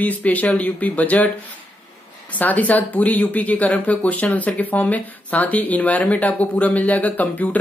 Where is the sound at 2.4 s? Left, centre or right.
Left.